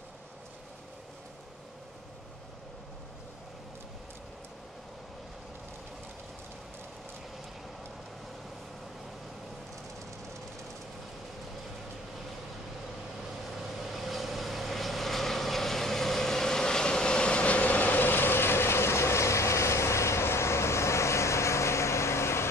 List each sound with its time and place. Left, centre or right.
13.9 s vehicle: centre; by 22.5 s left